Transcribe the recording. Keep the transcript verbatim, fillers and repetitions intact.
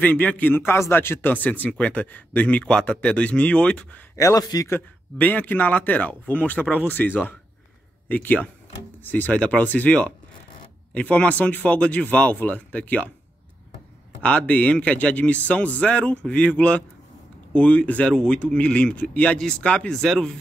Vem bem aqui, no caso da Titan cento e cinquenta dois mil e quatro até dois mil e oito, ela fica bem aqui na lateral. Vou mostrar pra vocês, ó. Aqui, ó. Não sei se vai dar pra vocês verem, ó. A informação de folga de válvula, tá aqui, ó. A D M, que é de admissão zero vírgula zero oito milímetros, e a de escape zero.